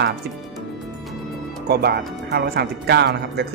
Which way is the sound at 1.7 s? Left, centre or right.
Right.